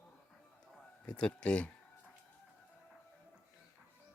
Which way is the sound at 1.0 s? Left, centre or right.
Centre.